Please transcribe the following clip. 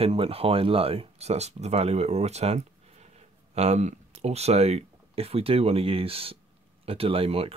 Pin went high and low, so that's the value it will return. Also, if we do want to use a delay micro.